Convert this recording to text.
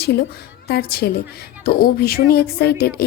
ছিল তার ছেলে। তো ও ভীষণই এক্সাইটেড।